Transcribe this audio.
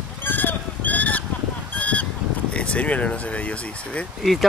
El señuelo no se ve, yo sí, ¿se ve? Y está.